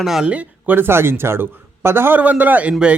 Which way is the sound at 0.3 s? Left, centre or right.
Right.